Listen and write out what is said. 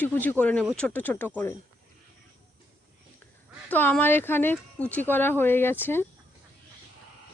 কুচি করে নেব, ছোট্ট ছোট্ট করে। তো আমার এখানে কুচি করা হয়ে গেছে।